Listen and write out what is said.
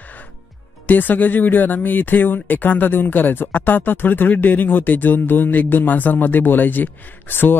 ते सगळे जे व्हिडिओ आहे ना, मी इथे येऊन एकांतात येऊन करायचो. आता आता थोडी थोडी डेअरिंग होते दोन दोन एक दोन माणसांमध्ये बोलायची. सो.